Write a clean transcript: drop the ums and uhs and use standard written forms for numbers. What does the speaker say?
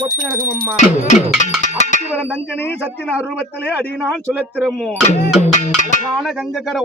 ஒப்பினகும் அம்மா. அத்திவரம் தங்கனே சத்தினா ரூபத்திலே அடினான் சுழத்திரமோ. அழகான கங்கக்கர.